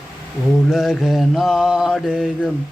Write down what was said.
உலக நாடகம்.